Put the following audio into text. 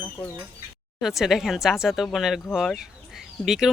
করব। হচ্ছে দেখেন চাচাতো বোনের ঘর। বিক্রম।